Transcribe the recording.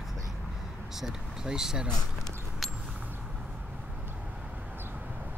Said, "Place set up."